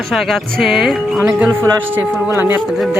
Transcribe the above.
গাছে অনেকগুলো ফুল আসছে, ফুলগুলো আমি আপনাদের।